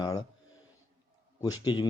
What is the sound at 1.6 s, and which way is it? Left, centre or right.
Speech, centre.